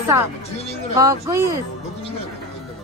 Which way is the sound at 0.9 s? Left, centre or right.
Centre.